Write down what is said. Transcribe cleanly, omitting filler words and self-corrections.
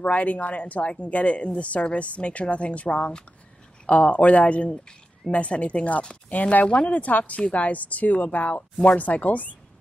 Riding on it until I can get it in the service, make sure nothing's wrong, or that I didn't mess anything up. And I wanted to talk to you guys too about motorcycles.